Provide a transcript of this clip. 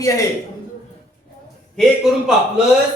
आहे. हे करून पहा, प्लस.